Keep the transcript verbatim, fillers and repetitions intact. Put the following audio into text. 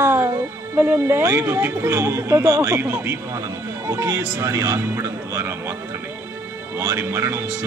భలే ఉందే. ఐదు దిక్కులలో ఉన్న ఐదు దీపాలను ఒకేసారి ఆర్పడం ద్వారా మాత్రమే వారి మరణం.